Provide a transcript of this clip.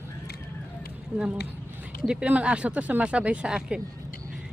Tignan mo. Hindi ko naman aso to sumasabay sa akin.